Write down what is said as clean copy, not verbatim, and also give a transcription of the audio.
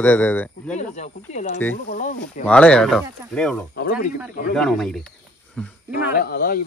അതെ അതെ അതെ. വാളയാ കേട്ടോ. ഇതാണോ മയില്?